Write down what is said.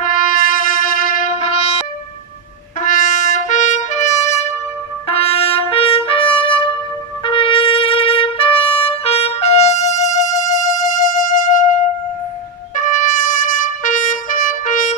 (no speech)